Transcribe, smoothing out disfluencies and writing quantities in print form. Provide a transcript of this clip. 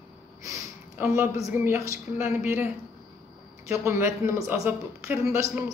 ئاللا بىزگىمۇ ياخشى كۈنلەرنى بېرە. چوقۇم ۋەتىنىمىز ئازاد بولۇپ، قېرىنداشلىرىمىز.